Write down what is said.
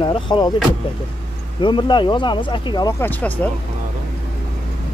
Halol deb turibdi aka. Nomerlar yozamiz, akaga aloqaga chiqasizlar.